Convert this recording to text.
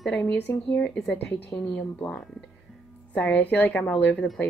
That I'm using here is a titanium blonde. Sorry, I feel like I'm all over the place.